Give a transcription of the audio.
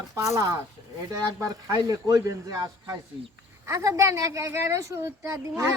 পালাস এটা একবার খাইলে কইবেন যে আজ খাইছি। আচ্ছা দেন, এক এগারো সুরটা দিব।